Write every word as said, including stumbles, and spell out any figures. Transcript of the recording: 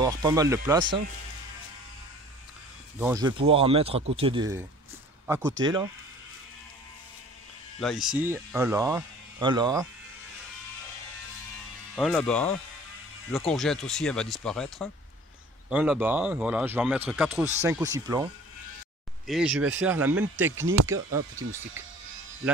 Avoir pas mal de place. Donc je vais pouvoir en mettre à côté des, à côté là. Là ici, un là, un là, un là-bas. La courgette aussi, elle va disparaître. Un là-bas, voilà, je vais en mettre quatre ou cinq ou six plants. Et je vais faire la même technique, un petit moustique. La